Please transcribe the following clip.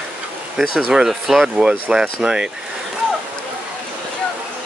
This is where the flood was last night.